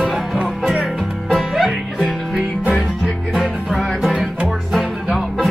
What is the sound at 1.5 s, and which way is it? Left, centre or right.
Music, centre.